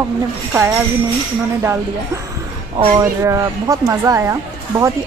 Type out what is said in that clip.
हमने खाया भी नहीं, उन्होंने डाल दिया। और बहुत मज़ा आया, बहुत ही।